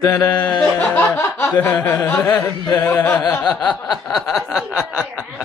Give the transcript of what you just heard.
Da-da, da-da, da-da.